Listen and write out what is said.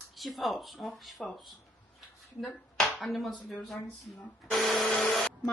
Şifa olsun. Oh, şifa olsun. Şimdi anneme hazırlıyoruz aynısından.